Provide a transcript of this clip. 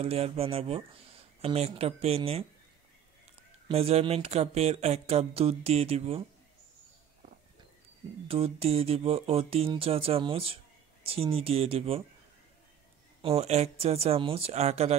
Layer বানাবো। আমি একটা প্যানে মেজারমেন্ট কাপের 1 কাপ দুধ দিয়ে দিব ও 3 চা চামচ চিনি দিয়ে দিব ও 1 চা চামচ আকার।